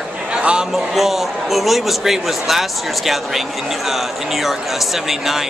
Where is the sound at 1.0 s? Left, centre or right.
Centre.